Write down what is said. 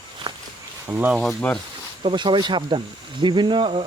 আল্লাহু আকবার। তবে সবাই সাবধান, বিভিন্ন।